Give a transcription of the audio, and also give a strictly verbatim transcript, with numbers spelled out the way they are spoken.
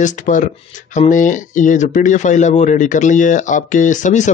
पर हमने ये जो P D F file है वो रेडी कर ली है। आपके सभी।